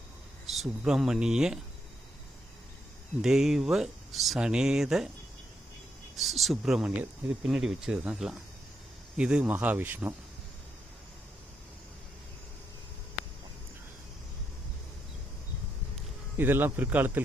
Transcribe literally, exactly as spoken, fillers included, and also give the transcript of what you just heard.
சுப்பிரமணிய தெய்வ சனேத சுப்பிரமணியர். இது பின்னாடி வச்சது தான் எல்லாம். இது மகாவிஷ்ணு. இதெல்லாம் பிற்காலத்தில்.